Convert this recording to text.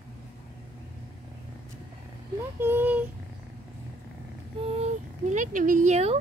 Lucky. Hey, you like the video?